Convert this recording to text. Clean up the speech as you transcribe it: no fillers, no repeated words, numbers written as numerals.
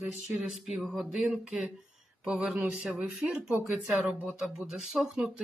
Десь через півгодинки повернуся в ефір, поки ця робота буде сохнути.